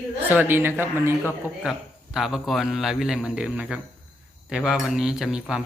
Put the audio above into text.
สวัสดีนะครับ วันนี้ก็พบกับถาปกรณ์ลายวิไลเหมือนเดิมนะครับ แต่ว่าวันนี้จะมีความ